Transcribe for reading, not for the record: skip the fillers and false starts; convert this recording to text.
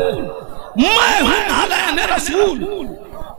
मैं हूँ नालैन रसूल।